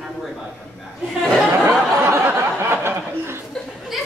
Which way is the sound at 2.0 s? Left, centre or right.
Right.